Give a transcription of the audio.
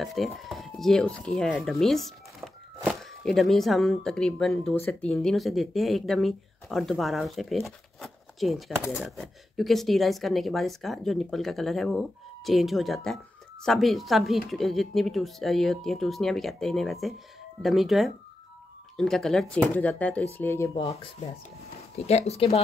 करते हैं। ये उसकी है डमीज़। ये डमीज़ हम तकरीबन 2 से 3 दिन उसे देते हैं एक डमी, और दोबारा उसे फिर चेंज कर दिया जाता है, क्योंकि स्टीराइज़ करने के बाद इसका जो निपल का कलर है वो चेंज हो जाता है। सभी जितनी भी ये होती हैं, चूसनियाँ भी कहते हैं इन्हें, वैसे डमी जो है इनका कलर चेंज हो जाता है, तो इसलिए ये बॉक्स बेस्ट है, ठीक है। उसके बाद।